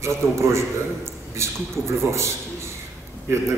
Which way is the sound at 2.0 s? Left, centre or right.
Right.